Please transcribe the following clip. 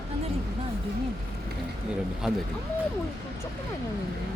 하늘이구나 이름이. 네, 이름이 하늘이. 어머, 이거 조그만 형이네.